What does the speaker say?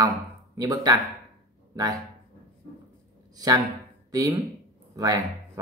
Hồng như bức tranh đây, xanh, tím, vàng.